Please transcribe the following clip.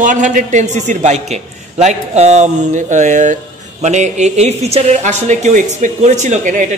110 সিসির বাইকে লাইক মানে এই ফিচারের আসলে কেউ এক্সপেক্ট করেছিল কেন? এটা।